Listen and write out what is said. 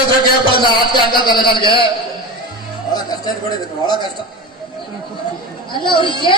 ಕೇಳ್ಕೊಳ್ಳ ಆಚೆ ಹಂಗಲ್ಲ ನನಗೆ. ಬಹಳ ಕಷ್ಟ ಐತೆ ಬಿಡಿ ಇದು, ಬಹಳ ಕಷ್ಟ. ಅಲ್ಲ, ಅವ್ರಿಗೆ.